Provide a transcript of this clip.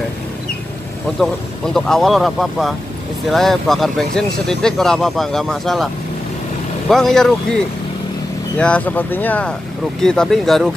Untuk awal ora apa-apa, istilahnya bakar bensin setitik ora apa-apa, nggak masalah. Bang ya rugi. Ya sepertinya rugi, tapi nggak rugi.